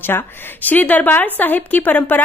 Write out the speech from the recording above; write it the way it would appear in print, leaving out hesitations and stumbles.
श्री दरबार साहिब की परंपरा।